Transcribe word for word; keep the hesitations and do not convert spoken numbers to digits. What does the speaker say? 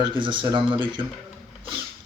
Herkese selamünaleyküm.